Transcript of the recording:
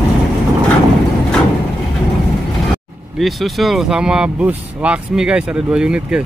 Disusul sama bus Laksmi guys, ada 2 unit guys.